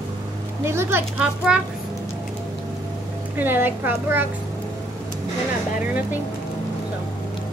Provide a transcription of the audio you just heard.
They look like Pop Rocks. And I like Pop Rocks. They're not bad or nothing. So.